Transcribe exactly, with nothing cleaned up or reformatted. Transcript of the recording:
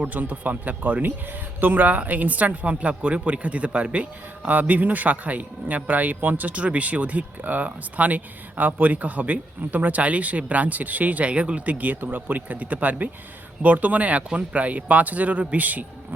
পর্যন্ত form fill up করনি, তোমরা instant form fill up করে পরীক্ষা দিতে পারবে। বিভিন্ন শাখায় প্রায় পঞ্চাশটারও বেশি অধিক স্থানে পরীক্ষা হবে। তোমরা চাইলেই সেই ব্রাঞ্চের সেই জায়গাগুলোতে গিয়ে তোমরা পরীক্ষা দিতে পারবে। বর্তমানে এখন প্রায় পাঁচ হাজারেরও বেশি।